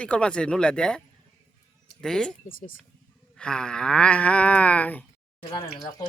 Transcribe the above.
ই করবাছে নুলে দে। দেহি। হ্যাঁ, হ্যাঁ।